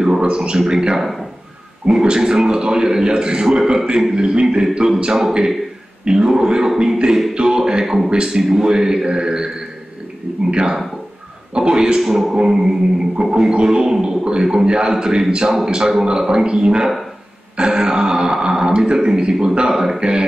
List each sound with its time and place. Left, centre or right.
0.0 s a man's voice: centre
4.7 s speech: centre
5.0 s a man's voice: right; by 7.0 s centre
7.3 s a man's voice: centre
7.8 s a man's voice: centre
10.5 s a man's voice: right
12.0 s speech: centre
12.4 s a man's voice: centre
14.2 s a man's voice: centre
19.7 s speech: centre
20.0 s a man's voice: right